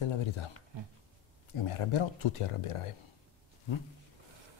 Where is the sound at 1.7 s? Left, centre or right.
Left.